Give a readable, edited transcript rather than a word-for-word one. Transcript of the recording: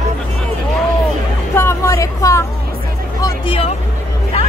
Qua, amore, qua. Oddio.